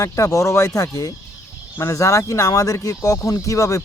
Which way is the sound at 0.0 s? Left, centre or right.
Left.